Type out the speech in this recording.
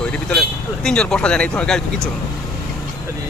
এর ভিতরে তিনজন বসা যায় না, এই ধরনের গাড়ি তো কিচ্ছু না।